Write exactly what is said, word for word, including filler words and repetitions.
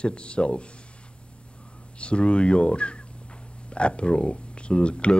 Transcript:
Itself through your apparel, through the clothes.